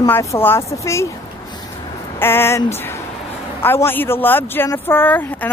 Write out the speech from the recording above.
My philosophy, and I want you to love Jennifer, and